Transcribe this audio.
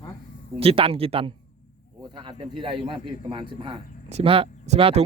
กี่ตันกี่ตัน โอ้ถ้าอัดเต็มที่ได้อยู่มั้งพี่ประมาณ15 15 15ถุง